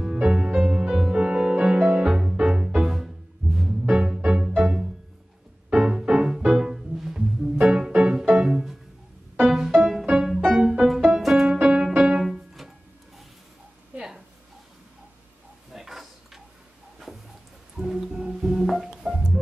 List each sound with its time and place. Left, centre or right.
0.2 s music: centre
5.7 s music: centre
11.6 s music: centre
12.2 s music: centre
13.9 s a sound: centre
15.7 s a sound: centre
17.8 s music: centre
19.0 s music: centre